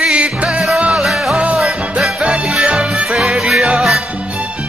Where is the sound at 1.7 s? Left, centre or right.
Right.